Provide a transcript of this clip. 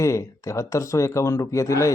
તે 1751 રૂપિયાથી લઈ.